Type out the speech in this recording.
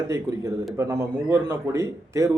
குறிக்கிறது. இப்போ நம்ம மூவர்ண கொடி தேர்வு.